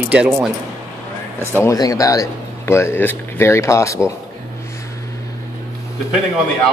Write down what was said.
Dead on. That's the only thing about it, but it's very possible. Depending on the